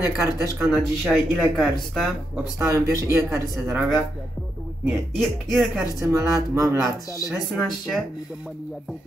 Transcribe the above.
Karteczka na dzisiaj, ile KRST? Obstałem pierwszy, ile KRC zarabia? Nie, ile KRC ma lat? Mam lat 16.